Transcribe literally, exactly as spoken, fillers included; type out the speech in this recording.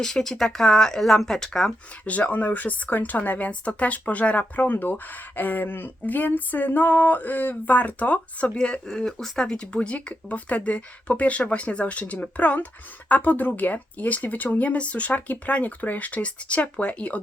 Świeci taka lampeczka, że ono już jest skończone, więc to też pożera prądu, Em, więc no y, warto sobie y, ustawić budzik, bo wtedy po pierwsze właśnie zaoszczędzimy prąd, a po drugie, jeśli wyciągniemy z suszarki pranie, które jeszcze jest ciepłe i od